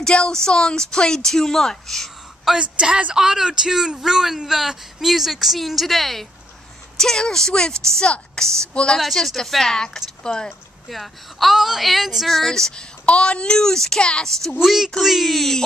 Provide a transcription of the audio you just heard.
Adele songs played too much? Has auto-tune ruined the music scene today? Taylor Swift sucks. Well, that's just a fact, but... Yeah. All answered on Newscast Weekly.